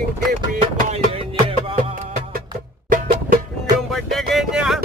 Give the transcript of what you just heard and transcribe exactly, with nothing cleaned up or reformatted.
Nyumba.